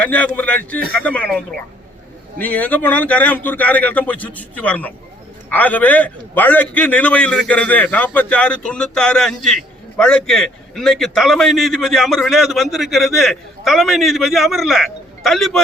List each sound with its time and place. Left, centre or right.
0.1 s a man's voice: centre
2.4 s a man's voice: centre